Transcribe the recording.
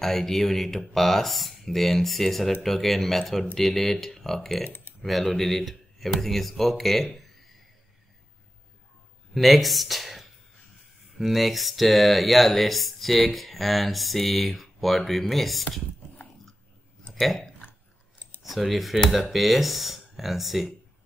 ID we need to pass, then CSRF token, method delete, okay, value delete, everything is okay. Next, yeah, let's check and see what we missed. Okay, so refresh the page and see.